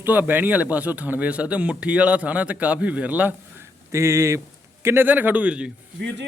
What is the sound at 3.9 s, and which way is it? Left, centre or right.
Speech, right.